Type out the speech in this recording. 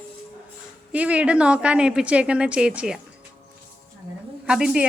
ഈ വീട് നോക്കാൻ ഏൽപ്പിച്ചേക്കുന്ന ചേച്ചിയാണ്. അതിന്റെ.